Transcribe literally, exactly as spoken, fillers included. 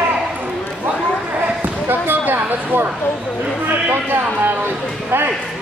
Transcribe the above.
Go, go down. Let's work. Go down, Natalie. Hey.